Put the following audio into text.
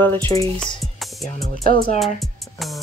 Toiletries, y'all know what those are.